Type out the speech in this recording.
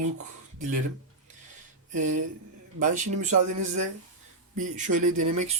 Dilerim. Ben şimdi müsaadenizle bir şöyle denemek istiyorum.